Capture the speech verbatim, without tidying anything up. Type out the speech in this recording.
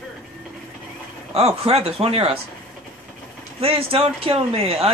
Oh crap, there's one near us. Please don't kill me. I